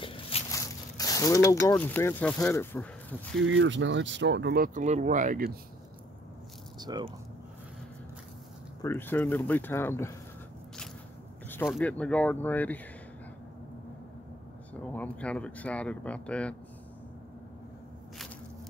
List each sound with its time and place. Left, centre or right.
0.0 s a sound: left
1.7 s speech: centre
3.3 s speech: right
6.8 s speech: centre
8.8 s speech: centre
11.6 s speech: centre
14.8 s speech: centre